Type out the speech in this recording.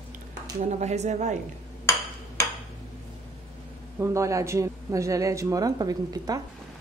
Agora nós vai reservar ele. Vamos dar uma olhadinha na geleia de morango pra ver como que tá.